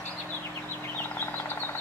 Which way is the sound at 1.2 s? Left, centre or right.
Left.